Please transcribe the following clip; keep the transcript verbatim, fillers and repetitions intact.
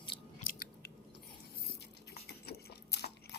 (no speech)